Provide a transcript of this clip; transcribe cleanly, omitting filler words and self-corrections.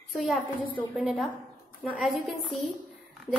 So you have to just open it up. Now as you can see, there